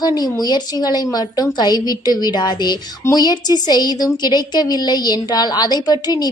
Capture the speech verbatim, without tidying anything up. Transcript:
நீ முயற்சிகளை மட்டும் கைவிட்டு விடாதே. முயற்சி செய்தும் கிடைக்கவில்லை என்றால் அதை பற்றி நீ.